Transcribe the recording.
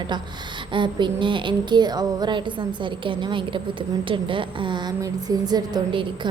കേട്ടോ. പിന്നെ എനിക്ക് ഓവറായിട്ട് സംസാരിക്കാൻ ഭയങ്കര ബുദ്ധിമുട്ടുണ്ട്. മെഡിസിൻസ് എടുത്തുകൊണ്ടിരിക്കുകയാണ്.